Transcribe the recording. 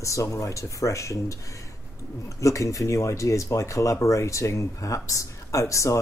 The songwriter fresh and looking for new ideas by collaborating perhaps outside.